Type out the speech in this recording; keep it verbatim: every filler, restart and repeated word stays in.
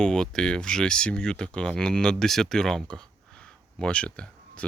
Вже сім'ю така на, на десяти рамках. Бачите? Це